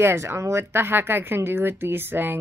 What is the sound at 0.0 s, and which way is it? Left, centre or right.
Speech, right.